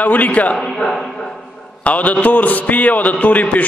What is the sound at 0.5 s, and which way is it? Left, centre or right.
Speech, centre.